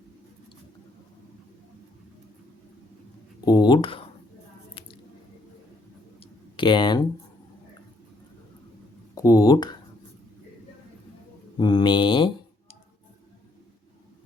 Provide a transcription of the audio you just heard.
Would, can, could, may.